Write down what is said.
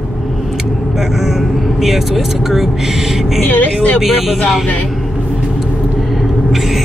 But yeah, so it's a group, and yeah, they sell breakfast all day.